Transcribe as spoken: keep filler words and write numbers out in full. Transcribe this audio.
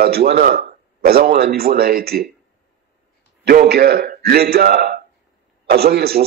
Bato wana baza ngo na niveau na ye te. Donc l'État azwaki.